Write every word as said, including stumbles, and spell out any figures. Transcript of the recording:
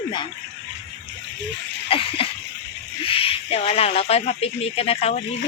นะ เดี๋ยววันหลังเราค่อยมาปิกนิกกันนะคะ วันนี้